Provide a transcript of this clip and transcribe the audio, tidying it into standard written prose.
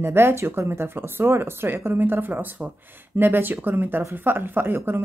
النبات يؤكل من طرف الأسروع، الأسروع يؤكل من طرف العصفور، النبات يؤكل من طرف الفأر، الفأر يؤكل.